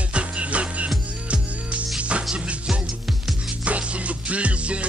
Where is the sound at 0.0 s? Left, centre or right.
Right.